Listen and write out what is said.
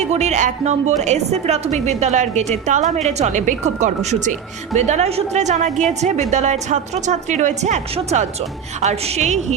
শিলিগুড়ির ১ নম্বর এসসি প্রাথমিক বিদ্যালয়ের গেটে তালা মেরে চলে বিক্ষোভ কর্মসূচি। বিদ্যালয় সূত্রে জানা গিয়েছে, বিদ্যালয়ে ছাত্রছাত্রী রয়েছে 104 জন। আর সেই